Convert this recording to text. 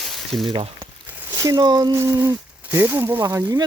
집니다. 키는 대부분 보면 한 2m.